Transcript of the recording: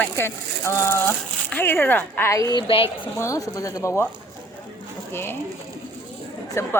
Kan air Zaza, air, bag semua, semua Zaza bawa. Okey. Sebab